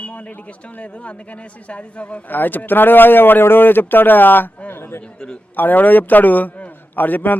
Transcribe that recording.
జగన్మోహన్ రెడ్డికి ఇష్టం లేదు, అందుకనేసి షాదీ తోఫా చెప్తున్నాడు వాడు ఎవడో చెప్తాడా, వాడు ఎవడో చెప్తాడు, వాడు చెప్పిన.